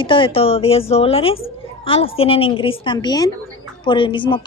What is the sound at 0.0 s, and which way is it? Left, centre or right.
A woman's voice, centre.